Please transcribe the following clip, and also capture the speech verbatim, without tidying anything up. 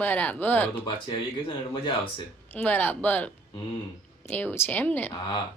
બરાબર. હવે તું પાછી આવી ગઈ છે ને એટલે મજા આવશે. બરાબર. હમ. એવું છે એમ ને? હા.